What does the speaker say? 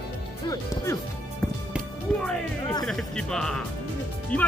うわい、ナイスキーパー。今。